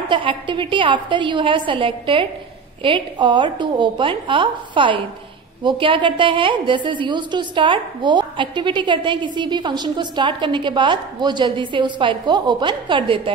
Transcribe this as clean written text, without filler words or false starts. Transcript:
The activity after you have selected it और to open a file. वो क्या करता है, this is use to start, वो एक्टिविटी करते हैं किसी भी फंक्शन को स्टार्ट करने के बाद वो जल्दी से उस फाइल को ओपन कर देता है।